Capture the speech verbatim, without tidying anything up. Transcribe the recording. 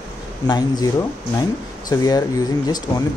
nine zero nine. So we are using just only.